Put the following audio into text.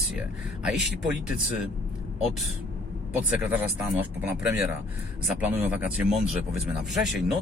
A jeśli politycy od podsekretarza stanu aż po pana premiera zaplanują wakacje mądrze, powiedzmy na wrzesień, no.